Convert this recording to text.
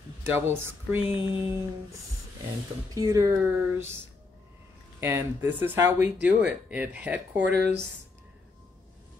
Double screens and computers. And this is how we do it at headquarters.